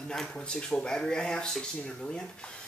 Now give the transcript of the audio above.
9.6 volt battery I have, 1600 milliamp.